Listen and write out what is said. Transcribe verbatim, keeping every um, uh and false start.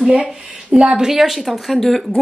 La brioche est en train de